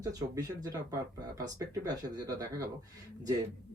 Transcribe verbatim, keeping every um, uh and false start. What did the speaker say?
চব্বিশের যেটা পার্সপেক্টিভে আসে, যেটা দেখা গেল যে।